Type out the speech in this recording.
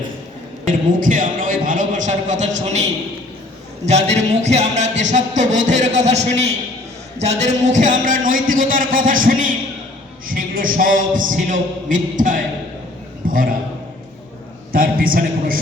মুখে আমরা ওই ভালোবাসার কথা শুনি, যাদের মুখে আমরা দেশাত্মবোধের কথা শুনি, যাদের মুখে আমরা নৈতিকতার কথা শুনি, সেগুলো সব ছিল মিথ্যায় ভরা। তার পিছনে কোনো